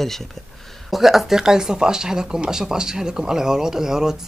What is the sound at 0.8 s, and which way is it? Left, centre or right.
Speech, centre.